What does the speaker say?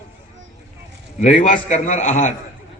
रहिवास करणार आहात.